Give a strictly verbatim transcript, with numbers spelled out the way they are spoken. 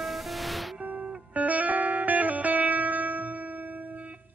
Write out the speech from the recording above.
(no speech)